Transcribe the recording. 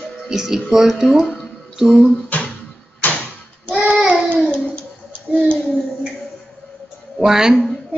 Is equal to 2 1.